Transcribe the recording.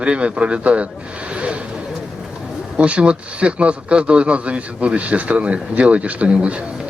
Время пролетает. В общем, от всех нас, от каждого из нас зависит будущее страны. Делайте что-нибудь.